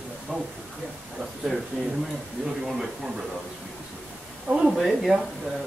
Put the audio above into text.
Vulture, yeah. Upstairs, yeah. So if you want to make cornbread out this week, A little bit, yeah.